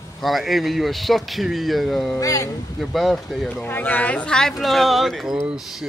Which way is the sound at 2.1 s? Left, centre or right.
Left.